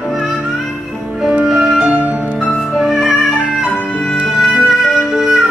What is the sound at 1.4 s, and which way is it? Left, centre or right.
Music, centre.